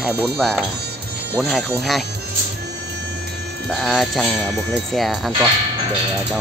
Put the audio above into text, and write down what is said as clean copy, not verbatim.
24 và 4202 đã chằng buộc lên xe an toàn để cho.